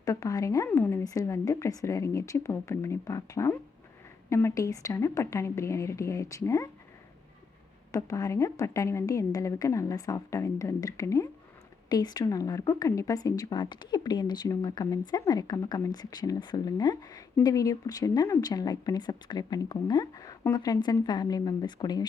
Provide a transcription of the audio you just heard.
இப்போ பாருங்கள், 3 விசில் வந்து ப்ரெஷர் இறங்கிடுச்சு. இப்போ ஓப்பன் பண்ணி பார்க்கலாம். நம்ம டேஸ்ட்டான பட்டாணி பிரியாணி ரெடி ஆயிடுச்சுங்க. இப்போ பாருங்கள், பட்டாணி வந்து எந்த அளவுக்கு நல்லா சாஃப்டாக வெந்து வந்திருக்குன்னு. டேஸ்ட்டும் நல்லாயிருக்கும். கண்டிப்பாக செஞ்சு பார்த்துட்டு எப்படி இருந்துச்சுன்னு உங்கள் கமெண்ட்ஸை மறக்காமல் கமெண்ட் செக்ஷனில் சொல்லுங்கள். இந்த வீடியோ பிடிச்சிருந்தா நம்ம சேனல் லைக் பண்ணி சப்ஸ்கிரைப் பண்ணிக்கோங்க. உங்கள் friends and family members கூடயும்.